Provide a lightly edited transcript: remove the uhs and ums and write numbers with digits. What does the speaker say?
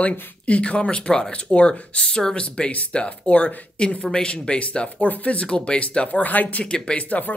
E-commerce products or service-based stuff or information-based stuff or physical-based stuff or high-ticket-based stuff or